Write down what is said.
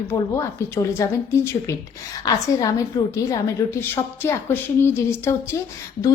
বলবো আপনি চলে যাবেন 300 ফিট। আছে রামের রুটি। রামের রুটির সবচেয়ে আকর্ষণীয় জিনিসটা হচ্ছে 2